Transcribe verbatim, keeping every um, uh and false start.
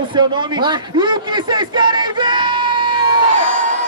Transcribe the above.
O seu nome e o que vocês querem ver?